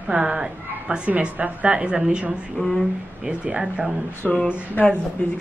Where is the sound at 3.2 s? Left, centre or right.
Centre.